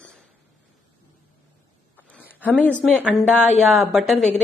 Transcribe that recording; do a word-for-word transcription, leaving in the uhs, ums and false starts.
हमें इसमें अंडा या बटर वगैरह।